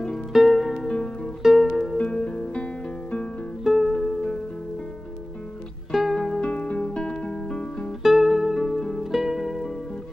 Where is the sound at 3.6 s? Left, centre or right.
Centre.